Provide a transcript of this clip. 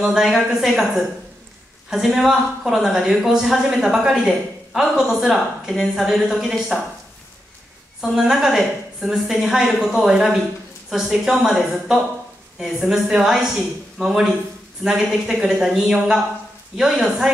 の大学生活、初めはコロナが流行し始めたばかりで、会うことすら懸念される時でした。そんな中でスムステに入ることを選び、そして今日までずっと、スムステを愛し守りつなげてきてくれた24がいよいよ最